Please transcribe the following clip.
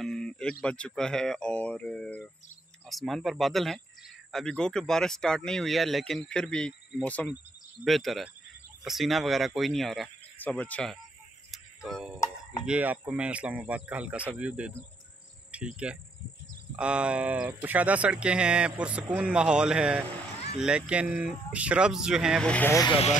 1 बज चुका है और आसमान पर बादल हैं। अभी गो के बारिश स्टार्ट नहीं हुई है, लेकिन फिर भी मौसम बेहतर है, पसीना वगैरह कोई नहीं आ रहा, सब अच्छा है। तो ये आपको मैं इस्लामाबाद का हल्का सा व्यू दे दूँ, ठीक है। कुशादा सड़कें हैं, पुरसकून माहौल है, लेकिन श्रब्स जो हैं वो बहुत ज़्यादा।